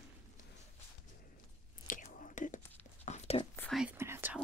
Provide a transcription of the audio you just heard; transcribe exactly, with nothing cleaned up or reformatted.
Okay, hold it. After five minutes, I